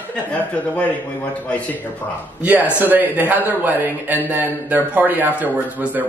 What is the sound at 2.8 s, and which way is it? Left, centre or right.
A man's voice, right.